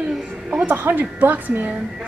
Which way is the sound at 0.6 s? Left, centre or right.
Right.